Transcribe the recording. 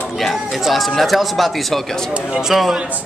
Yeah, it's awesome. Now tell us about these Hokas. So